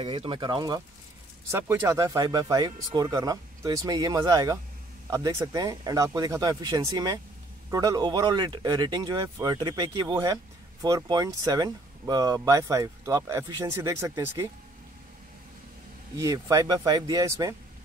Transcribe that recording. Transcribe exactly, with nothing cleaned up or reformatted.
ये तो मैं कराऊंगा। सब कोई चाहता है five by five score करना, तो इसमें ये मज़ा आएगा, आप देख सकते हैं। एंड आपको दिखाता हूँ एफिशिएंसी में total overall rating जो है ट्रिप ए की वो है four point seven by five. तो आप एफिशिएंसी देख सकते हैं इसकी, ये five by five दिया है इसमें।